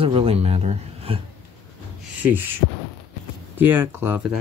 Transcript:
Does it really matter? Sheesh. Yeah, Clavid,